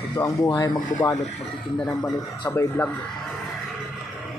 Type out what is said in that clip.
Ito ang buhay magbabalot, magtitinda ng balot, sabay vlog.